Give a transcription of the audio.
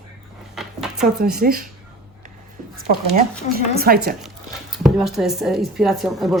Co ty myślisz? Spoko, nie? Słuchajcie, ponieważ to jest inspiracją, bo